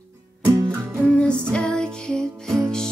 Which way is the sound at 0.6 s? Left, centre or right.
Centre.